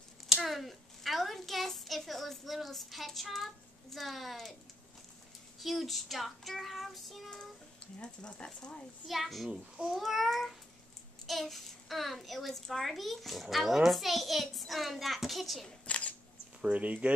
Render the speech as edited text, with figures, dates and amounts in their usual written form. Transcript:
I would guess if it was Littlest Pet Shop, the huge doctor house, you know? Yeah, it's about that size. Yeah. Ooh. Or if it was Barbie, I would say it's that kitchen. Pretty good.